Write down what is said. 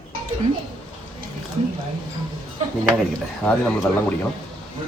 ഇനി ഞാൻ കഴിക്കട്ടെ. ആദ്യം നമ്മൾ വെള്ളം കുടിക്കണം.